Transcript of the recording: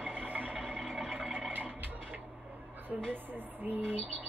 So this is the